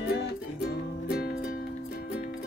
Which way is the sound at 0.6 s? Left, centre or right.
Left.